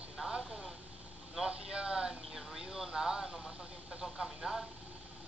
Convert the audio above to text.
Si nada, como no hacía ni ruido, nada, nomás así empezó a caminar.